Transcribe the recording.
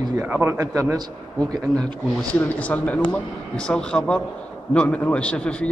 عبر الإنترنت ممكن انها تكون وسيلة لايصال المعلومة، إيصال الخبر، نوع من أنواع الشفافية.